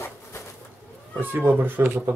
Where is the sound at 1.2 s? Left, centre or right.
Right.